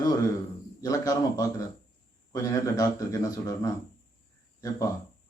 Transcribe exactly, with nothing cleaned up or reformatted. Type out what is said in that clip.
ஒரு இலக்காரமாக பார்க்குறாரு. கொஞ்ச நேரத்தில் டாக்டருக்கு என்ன சொல்கிறாருன்னா, ஏப்பா.